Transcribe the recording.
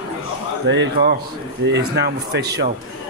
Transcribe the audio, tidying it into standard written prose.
There you go. It is now official.